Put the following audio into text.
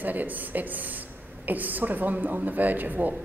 That it's sort of on the verge of what